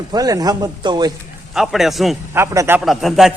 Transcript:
ભલે ને સમજતો હોય, આપણે શું, આપણે તો આપણા ધંધા.